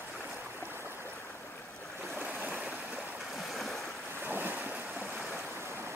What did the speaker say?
(no speech)